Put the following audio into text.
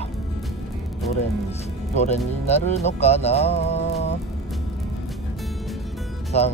どれになるのかな。3。